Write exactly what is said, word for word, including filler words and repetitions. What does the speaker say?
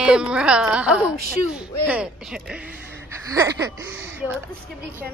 Camera. Oh shoot! Wait. Yo, what the Skibidi channel?